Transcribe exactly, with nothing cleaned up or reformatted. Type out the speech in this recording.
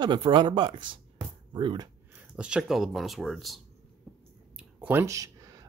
I've been for a hundred bucks. Rude. Let's check all the bonus words. Quench.